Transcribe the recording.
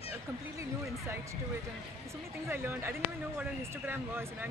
A completely new insight to it, and so many things I learned. I didn't even know what a histogram was.